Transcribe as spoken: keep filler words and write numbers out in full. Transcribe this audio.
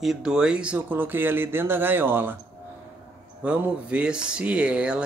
E dois eu coloquei ali dentro da gaiola. Vamos ver se ela